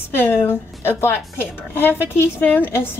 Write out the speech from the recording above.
Teaspoon of black pepper, half a teaspoon of